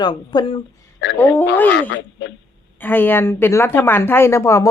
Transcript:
ดอกเพิ่น โอ้ย ให้อันเป็นรัฐบาลไทยนะพ่อ